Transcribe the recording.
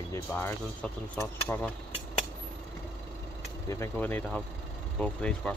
New bars and such and such from it. Do you think I would need to have both of these working?